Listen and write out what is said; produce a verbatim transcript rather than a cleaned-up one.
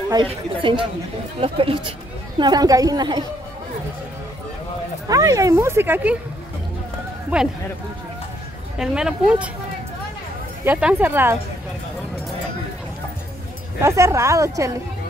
Ay, señor, los peluches. No habrán gallinas ahí. Ay, hay música aquí. Bueno, el mero punche. Ya están cerrados. Está cerrado, Chele.